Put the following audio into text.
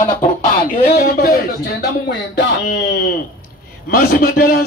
Quran. Ebitendo 99. Mazima ddala.